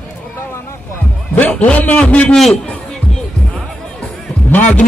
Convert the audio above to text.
Ô meu amigo Magno.